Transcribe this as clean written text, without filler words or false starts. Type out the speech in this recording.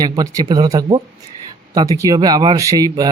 একবার চেপে ধরে থাকবো, তাতে কী হবে, আবার সেই।